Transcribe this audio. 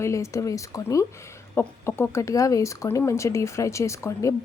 Oil వేస్తే వేసుకొని ఒక్కొక్కటిగా వేసుకొని మంచిగా డీప్ ఫ్రై చేసుకోండి.